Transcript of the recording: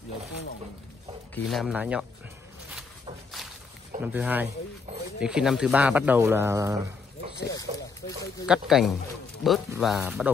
Kỳ nam lá nhọn. Năm thứ hai. Đến khi năm thứ ba bắt đầu là sẽ cắt cành bớt và bắt đầu.